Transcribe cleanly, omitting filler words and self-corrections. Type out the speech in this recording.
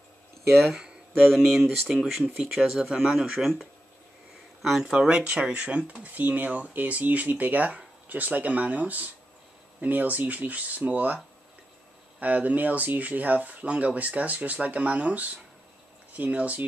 Yeah, they're the main distinguishing features of Amano shrimp. And for red cherry shrimp, the female is usually bigger, just like Amanos. The male's usually smaller. The males usually have longer whiskers, just like Amanos. Females